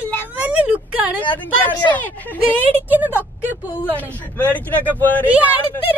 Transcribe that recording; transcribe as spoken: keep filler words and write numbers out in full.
Level ലുക്കാണ്, പക്ഷേ മേടിക്കുന്നതൊക്കെ പോവാണ്. മേടിക്കുന്നൊക്കെ. ഈ അടുത്ത.